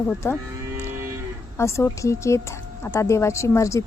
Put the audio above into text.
होतं. असो, ठीक आहे, आता देवाची मर्जी.